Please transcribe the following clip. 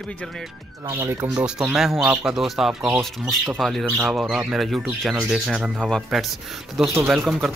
भी जनरेट नहीं। अस्सलाम वालेकुम दोस्तों, मैं हूं आपका दोस्त आपका होस्ट मुस्तफ़ा अली रंधावा और आप मेरा यूट्यूब चैनल देख रहे हैं रंधावा पेट्स। तो दोस्तों welcome करता।